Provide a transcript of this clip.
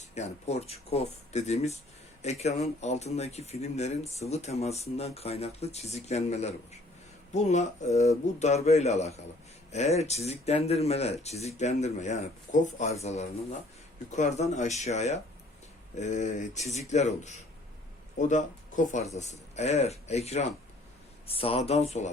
Yani porç, kof dediğimiz ekranın altındaki filmlerin sıvı temasından kaynaklı çiziklenmeler var. Bununla bu darbeyle alakalı. Eğer çiziklendirme yani kof arızalarına yukarıdan aşağıya çizikler olur. O da kof arızası. Eğer ekran sağdan sola